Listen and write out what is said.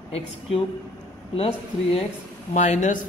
X cube plus 3x minus.